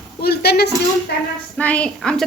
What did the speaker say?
उलट नसते, उलटा नसते. नाही आमच्या.